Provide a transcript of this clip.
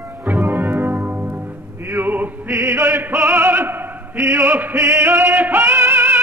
Più fino il cor, più fino il cor.